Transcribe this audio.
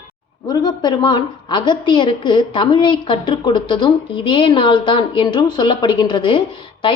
முருகப்பெருமான் அகத்தியருக்கு தமிழை கற்றுக் கொடுத்ததும் இதே நாள்தான் என்றும் சொல்லப்படுகின்றது. தை.